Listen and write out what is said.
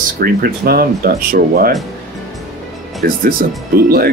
Screen printed on, not sure why. Is this a bootleg?